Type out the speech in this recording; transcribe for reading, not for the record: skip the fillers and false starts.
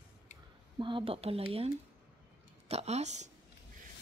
Mahaba pala yan. Taas.